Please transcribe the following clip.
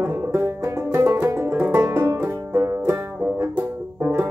(no speech)